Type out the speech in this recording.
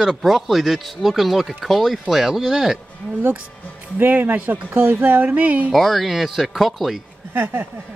Got a broccoli that's looking like a cauliflower. Look at that. It looks very much like a cauliflower to me. I reckon it's a cockley.